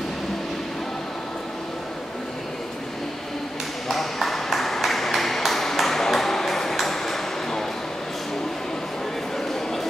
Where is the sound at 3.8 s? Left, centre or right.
Centre.